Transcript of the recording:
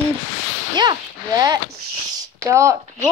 Yeah, let's start.